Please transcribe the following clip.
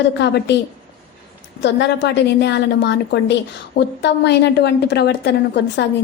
కాబట్టి తొందరపాటు నిర్ణయాలను మానుకోండి. ఉత్తమమైనటువంటి ప్రవర్తనను కొనసాగించండి.